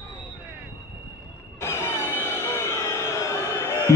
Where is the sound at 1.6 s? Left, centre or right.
Left.